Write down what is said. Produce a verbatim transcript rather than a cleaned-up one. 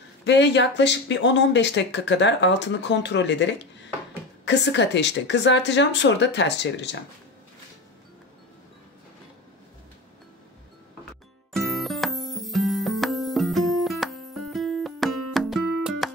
Ve yaklaşık bir on on beş dakika kadar altını kontrol ederek kısık ateşte kızartacağım. Sonra da ters çevireceğim.